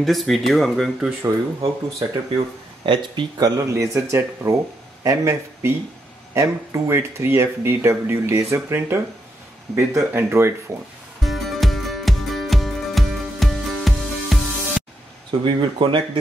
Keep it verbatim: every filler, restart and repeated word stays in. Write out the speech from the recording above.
In this video, I'm going to show you how to set up your H P Color LaserJet Pro M F P M two eight three F D W laser printer with the Android phone. So we will connect this.